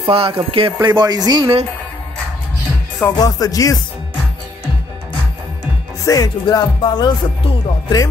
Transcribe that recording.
Faca, porque é playboyzinho, né? Só gosta disso. Sente, o grave balança tudo, ó. Treme.